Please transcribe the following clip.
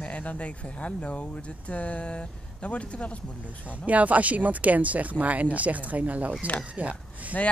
En dan denk ik van hallo, dan word ik er wel eens moedeloos van, hoor. Ja, of als je iemand kent, zeg maar, en die zegt geen hallo terug. Ja. Nou ja.